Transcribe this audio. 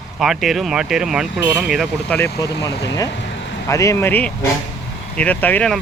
ஆட்டேரு, மாட்டேரு, மண்புழு உரம் இதை கொடுத்தாலே போதுமானதுங்க. அதேமாதிரி இதை தவிர நம்ம